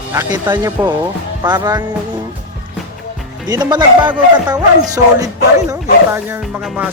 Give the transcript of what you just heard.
Nakita niyo po, oh, parang di naman nagbago katawan, solid pa rin, oh. Kita niyo yung mga.